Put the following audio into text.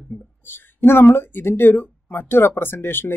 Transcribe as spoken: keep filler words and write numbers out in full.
ഇനി നമ്മൾ ഇതിന്റെ ഒരു മറ്റു റെപ്രസെൻറ്റേഷനിലേക്ക്.